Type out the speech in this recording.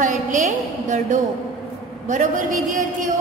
એટલે દડો. બરોબર વિદ્યાર્થીઓ?